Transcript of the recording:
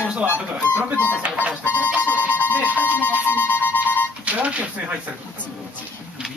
の人はトランペットされてました。で、打楽器は普通に入ってたりとか。